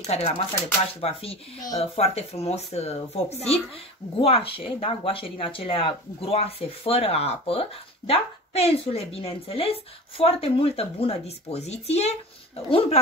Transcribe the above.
Care la masa de Paști va fi foarte frumos vopsit, guașe, da? Guașe din acelea groase, fără apă, da? Pensule, bineînțeles, foarte multă bună dispoziție, un